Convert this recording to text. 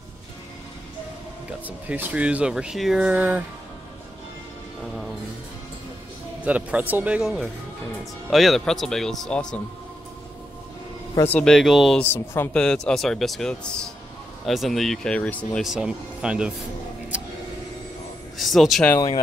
Got some pastries over here. Is that a pretzel bagel? Or, oh yeah, the pretzel bagels. Awesome. Pretzel bagels, some crumpets. Oh, sorry, biscuits. I was in the UK recently, so I'm kind of still channeling that.